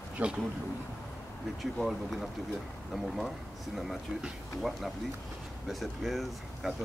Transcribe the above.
Jean-Claude Louis. Lekti pawòl Bondye n ap twouve nan moman, se nan Matye 3, n ap li vèsè 13, 14.